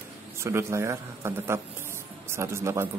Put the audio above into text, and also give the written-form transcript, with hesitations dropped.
Sudut layar akan tetap 180